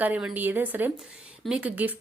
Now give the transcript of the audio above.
కానివ్వండి, ఏదైనా సరే మీకు గిఫ్ట్.